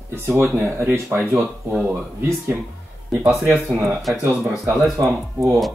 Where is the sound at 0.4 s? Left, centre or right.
Right.